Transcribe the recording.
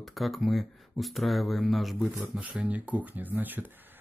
Как мы устраиваем наш быт в отношении кухни. Значит,